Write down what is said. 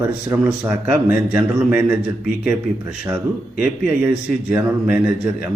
పరిశ్రమల శాఖ general manager PKP Prasad, APIIC general manager M.